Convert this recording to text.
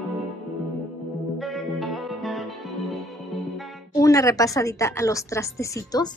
Una repasadita a los trastecitos.